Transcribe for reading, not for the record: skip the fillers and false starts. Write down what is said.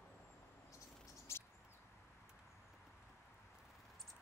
(no speech)